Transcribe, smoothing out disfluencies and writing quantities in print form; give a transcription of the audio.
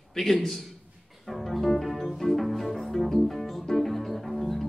Beginnt.